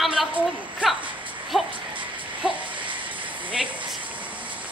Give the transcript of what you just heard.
Arme nach oben. Komm. Hoch, hoch. Sehr gut.